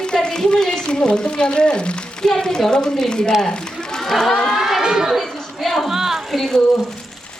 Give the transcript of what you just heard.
끝까지 힘을 낼 수 있는 원동력은 티아팬 여러분들입니다. 끝까지 힘을 내주시고요. 그리고.